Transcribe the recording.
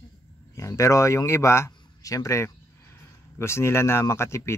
Yan. Pero yung iba, syempre gusto nila na makatipid.